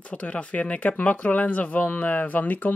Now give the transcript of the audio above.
fotograferen. Ik heb macrolenzen van Nikon.